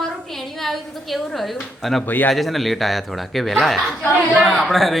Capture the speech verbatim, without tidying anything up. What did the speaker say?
મારું ટેણિયું આવ્યું હતું તો કેવું રહ્યું? અને ભાઈ આજે છે ને લેટ આયા થોડા કે વહેલા આયા? આપણે.